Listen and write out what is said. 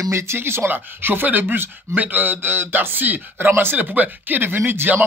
Métiers qui sont là. Chauffeur de bus, taxi, ramasser les poubelles, qui est devenu diamant.